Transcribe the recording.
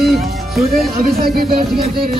सुनील अभिषेक भी बैठ गए थे।